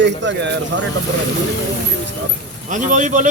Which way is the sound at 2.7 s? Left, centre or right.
Right.